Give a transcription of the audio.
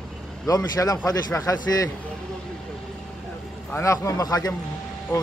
לא משלם חודש וחצי. אנחנו מחכים.